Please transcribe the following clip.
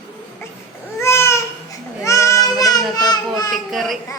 നമ്മുടെ ഇന്നത്തെ പോട്ടിക്കറി.